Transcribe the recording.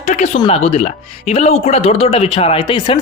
ಅಷ್ಟಕ್ಕೆ ಸುಮ್ಮನಾಗೋದಿಲ್ಲ. ಇವೆಲ್ಲವೂ ಕೂಡ ದೊಡ್ಡ ದೊಡ್ಡ ವಿಚಾರ ಆಯ್ತಾ. ಈ ಸಣ್ಣ.